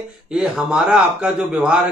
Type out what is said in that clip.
ये हमारा आपका जो व्यवहार है।